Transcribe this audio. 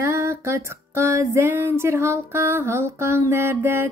ياقا چىققا زەنجىر ھالقا، ھالقاڭ نەدە